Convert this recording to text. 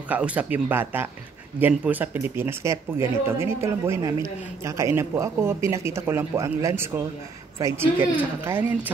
Kausap yung bata. Diyan po sa Pilipinas. Kaya po ganito. Ganito lang buhay namin. Kakain na po ako. Pinakita ko lang po ang lunch ko. Fried chicken at saka kanin.